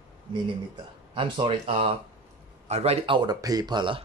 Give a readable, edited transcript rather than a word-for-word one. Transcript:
Millimeter. I'm sorry, I write it out of the paper.